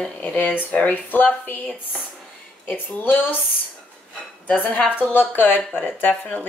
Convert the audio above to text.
It is very fluffy. It's loose. Doesn't have to look good, but it definitely